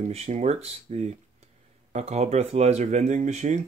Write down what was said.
The machine works, the alcohol breathalyzer vending machine.